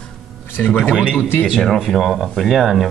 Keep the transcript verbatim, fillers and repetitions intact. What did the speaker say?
Se li guardiamo tutti quelli che c'erano fino a quegli anni.